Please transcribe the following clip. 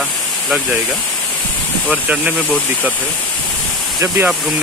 लग जाएगा और चढ़ने में बहुत दिक्कत है। जब भी आप घूमने।